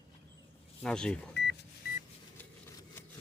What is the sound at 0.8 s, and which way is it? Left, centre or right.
Speech, centre.